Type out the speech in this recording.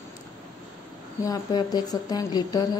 यहाँ पे आप देख सकते हैं ग्लिटर है।